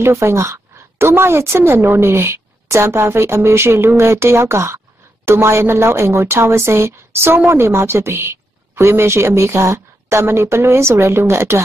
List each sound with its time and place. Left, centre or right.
0.0 s a woman's voice: right